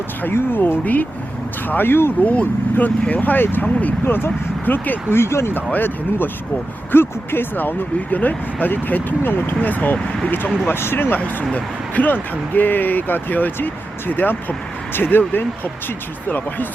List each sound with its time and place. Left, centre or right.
0.2 s speech: left
2.2 s speech: left
4.0 s speech: left
5.7 s speech: left
10.7 s speech: left
11.5 s speech: left